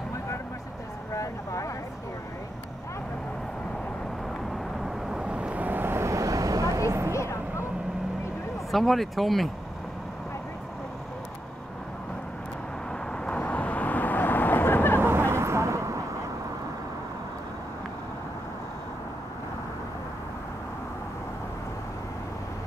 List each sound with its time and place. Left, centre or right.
1.1 s vehicle: left
4.8 s vehicle: centre; by 7.1 s right
7.1 s a sound: left
8.7 s speech: centre
13.2 s vehicle: centre
15.0 s vehicle: right